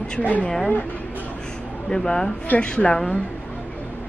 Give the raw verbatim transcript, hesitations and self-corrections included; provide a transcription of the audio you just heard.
Itsura niya. Diba? Fresh lang.